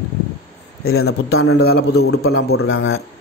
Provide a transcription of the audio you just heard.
இதில் அந்த புத்தாண்டுன்றதால புது உடுப்பெல்லாம் போட்டிருக்காங்க.